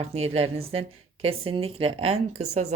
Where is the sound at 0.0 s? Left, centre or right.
Right.